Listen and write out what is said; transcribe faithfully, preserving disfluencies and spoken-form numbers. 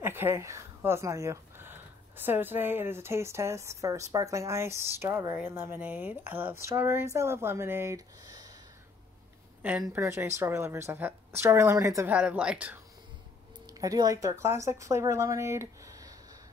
Okay, well, that's not you. So today it is a taste test for sparkling ice strawberry lemonade. I love strawberries, I love lemonade. And pretty much any strawberry lemons I've had, strawberry lemonades I've had, I've liked. I do like their classic flavor lemonade.